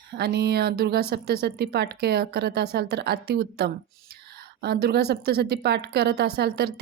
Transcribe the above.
आणि दुर्गा सप्तशती पाठ करत असाल तर अतिउत्तम. दुर्गा सप्तशती पाठ करत असाल तर.